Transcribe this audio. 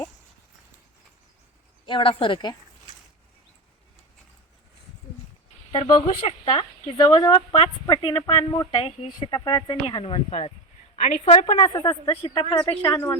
एवढा फरक आहे. तर बघू शकता की जवळजवळ 5 पटीनं पान मोठं आहे ही सीताफळाचं आणि हनुमान फळाचं. आणि फळ पण असंच असतं, सीताफळापेक्षा हनुमान.